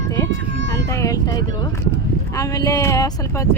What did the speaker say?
ಅಂತ ಹೇಳ್ತಾಯಿದ್ರು. ಆಮೇಲೆ ಸ್ವಲ್ಪ ಹೊತ್ತು.